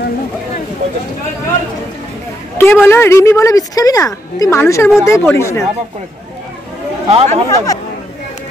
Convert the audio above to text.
কে বলো? রিমি বলে বিস্কিট খাবি না? তুই মানুষের মধ্যেই পড়িস না।